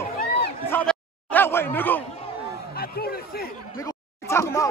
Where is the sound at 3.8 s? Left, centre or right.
Centre.